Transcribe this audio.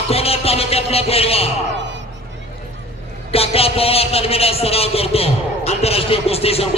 अकोला तालुक्यातला पैलवान काका पवार तालमीला सराव करतो. आंतरराष्ट्रीय कुस्ती संकुल.